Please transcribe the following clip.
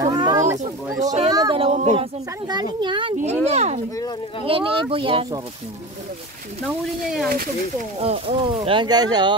Oh, ayan na, dalawang piraso. Saan galing yan? Yan. Bigay ni Ebo yan. Nahuli niya yan, sugpo. Oo. Yan guys, oh.